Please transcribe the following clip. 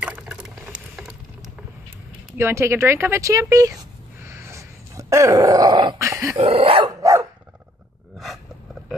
You want to take a drink of it, Champy?